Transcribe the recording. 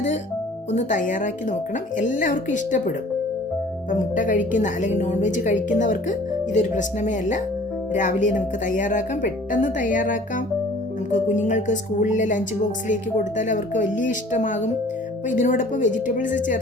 ഇത് ഒന്ന് തയ്യാറാക്കി നോക്കണം, എല്ലാവർക്കും ഇഷ്ടപ്പെടും. അപ്പം മുട്ട കഴിക്കുന്ന അല്ലെങ്കിൽ നോൺ വെജ് കഴിക്കുന്നവർക്ക് ഇതൊരു പ്രശ്നമേ അല്ല. രാവിലെ നമുക്ക് തയ്യാറാക്കാം, പെട്ടെന്ന് തയ്യാറാക്കാം. നമുക്ക് കുഞ്ഞുങ്ങൾക്ക് സ്കൂളിലെ ലഞ്ച് ബോക്സിലേക്ക് കൊടുത്താൽ അവർക്ക് വലിയ ഇഷ്ടമാകും. അപ്പോൾ ഇതിനോടൊപ്പം വെജിറ്റബിൾസ്.